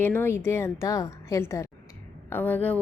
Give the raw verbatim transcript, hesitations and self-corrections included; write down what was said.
ಏನೋ ಇದೆ ಅಂತ ಹೇಳ್ತಾರೆ. ಆವಾಗ.